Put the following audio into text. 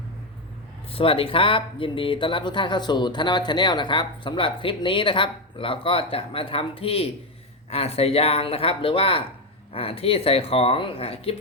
สวัสดีครับ ยินดีต้อนรับทุกท่านเข้าสู่ธนวัฒน์ Channel นะครับสำหรับคลิปนี้นะครับ เราก็จะมาทำที่ ใส่ยางนะครับ หรือว่าที่ใส่ของ gift.